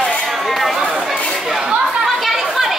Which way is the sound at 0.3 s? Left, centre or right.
Centre.